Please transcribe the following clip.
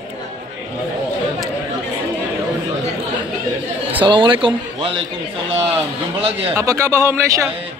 Assalamualaikum. Waalaikumsalam. Jumpa lagi ya. Apa kabar orang Malaysia? Baik.